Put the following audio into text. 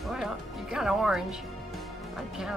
Well, you got orange. I'd count.